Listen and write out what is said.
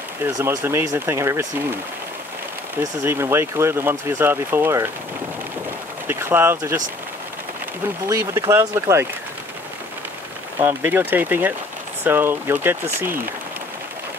It is the most amazing thing I've ever seen. This is even way cooler than the ones we saw before. The clouds are just, you wouldn't believe what the clouds look like. I'm videotaping it, so you'll get to see.